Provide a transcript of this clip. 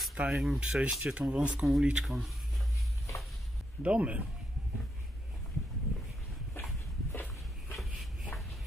Staję przejście tą wąską uliczką. Domy.